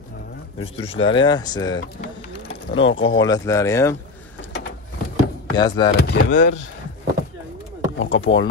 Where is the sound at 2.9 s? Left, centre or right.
Left.